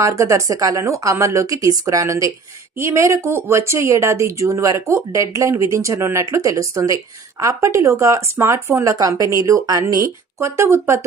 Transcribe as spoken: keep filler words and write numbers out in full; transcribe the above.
మార్గదర్శకాలను అమల్లోకి తీసుకురానుంది. ఈ మేరకు వచ్చే ఏడాది జూన్ వరకు డెడ్ లైన్ విధించనున్నట్లు తెలుస్తుంది. అప్పటిలోగా స్మార్ట్ ఫోన్ల కంపెనీలు అన్ని కొత్త ఉత్పత్తులు.